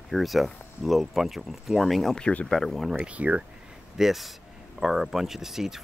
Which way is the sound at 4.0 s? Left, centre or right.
Centre.